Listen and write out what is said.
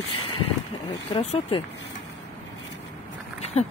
Красоты.